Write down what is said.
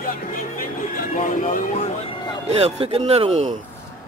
Want another one? Yeah, pick another one.